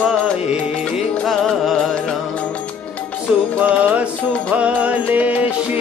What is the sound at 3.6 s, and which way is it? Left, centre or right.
Music, right.